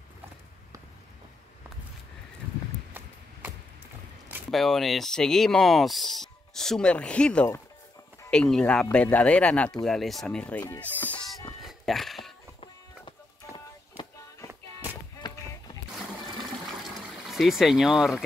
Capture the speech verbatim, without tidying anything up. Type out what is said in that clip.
Campeones, seguimos sumergido en la verdadera naturaleza, mis reyes. Ya. Sí, señor.